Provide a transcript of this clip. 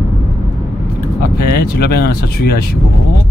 앞에 질라뱅 하나 차 주의하시고.